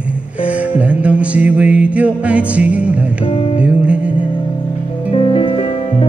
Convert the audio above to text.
咱拢是为著爱情来浪流连。